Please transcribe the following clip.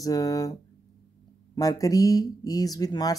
Mercury is with Mars.